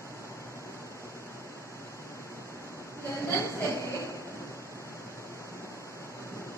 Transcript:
London से है।